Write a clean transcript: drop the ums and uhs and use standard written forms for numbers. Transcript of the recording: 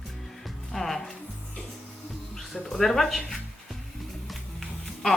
O, muszę sobie to oderwać. O,